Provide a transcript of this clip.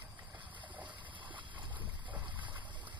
(no speech)